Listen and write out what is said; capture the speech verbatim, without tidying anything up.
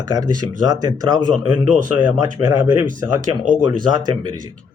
Kardeşim, zaten Trabzon önde olsa veya maç berabere bitse hakem o golü zaten verecek.